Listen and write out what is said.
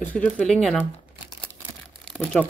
इसकी जो फिलिंग है ना वो चॉकलेट।